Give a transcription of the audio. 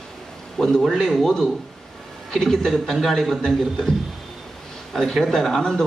ಒಂದು ಒಳ್ಳೆಯ ಓದು ಕಿಟಕಿ ತೆಗೆದು ತಂಗಾಳಿ ಬಂದಂಗೆ ಇರ್ತದೆ. ಅದಕ್ಕೆ ಹೇಳ್ತಾರೆ ಆನಂದ.